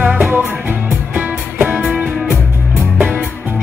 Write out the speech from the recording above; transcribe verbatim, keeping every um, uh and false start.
Sapone.